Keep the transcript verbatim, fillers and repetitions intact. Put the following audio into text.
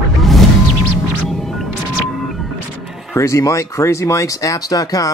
Crazy Mike, Crazy Mike's Apps dot com.